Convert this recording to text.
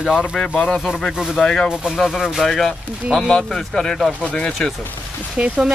1000 रुपये, 1200 रुपये को बताएगा, वो 1500 रुपये बताएगा। हम मात्र इसका रेट आपको देंगे 600। 600 में।